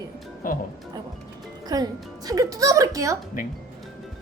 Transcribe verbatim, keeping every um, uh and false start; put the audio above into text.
어허. 아이고. 그럼 삼겹 뜯어버릴게요. 냉.